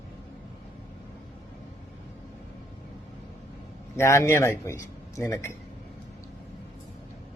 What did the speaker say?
ഞാൻ അന്യനായിപ്പോയി നിനക്ക്.